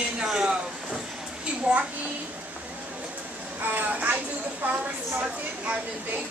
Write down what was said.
In Pewaukee. I do the farmers market. I'm in Bay.